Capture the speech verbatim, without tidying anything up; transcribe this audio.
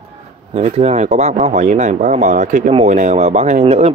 Đấy, thứ hai có bác bác hỏi như này, bác bảo là khi cái mồi này mà bác ấy nỡ.